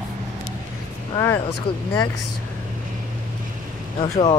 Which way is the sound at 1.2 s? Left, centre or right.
Centre.